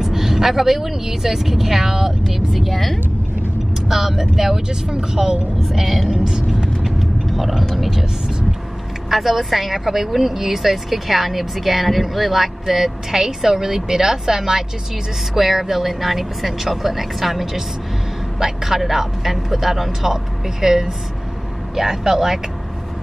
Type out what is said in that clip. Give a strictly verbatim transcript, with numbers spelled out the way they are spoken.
I probably wouldn't use those cacao nibs again. Um, they were just from Coles, and hold on, let me just... As I was saying, I probably wouldn't use those cacao nibs again. I didn't really like the taste, they were really bitter, so I might just use a square of the Lindt ninety percent chocolate next time and just like cut it up and put that on top, because yeah, I felt like